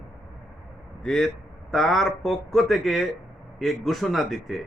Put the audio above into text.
যে তার পক্ষ থেকে এক ঘোষণা দিতে।